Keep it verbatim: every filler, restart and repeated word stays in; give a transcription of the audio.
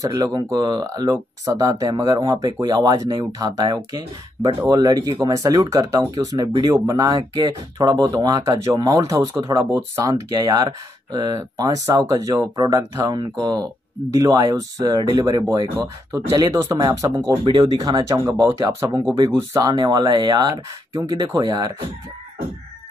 सारे लोगों को लोग सताते हैं मगर वहाँ पे कोई आवाज़ नहीं उठाता है। ओके, बट वो लड़की को मैं सल्यूट करता हूँ कि उसने वीडियो बना के थोड़ा बहुत वहाँ का जो माहौल था उसको थोड़ा बहुत शांत किया यार। पाँच सौ का जो प्रोडक्ट था उनको दिलवाए उस डिलीवरी बॉय को। तो चलिए दोस्तों, मैं आप सबको वीडियो दिखाना चाहूँगा, बहुत ही आप सबको भी गुस्सा आने वाला है यार, क्योंकि देखो यार।